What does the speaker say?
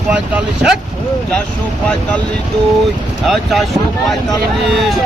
45 এক, 445 দুই, 445।